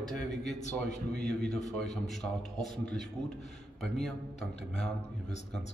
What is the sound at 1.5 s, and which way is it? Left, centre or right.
Speech, left.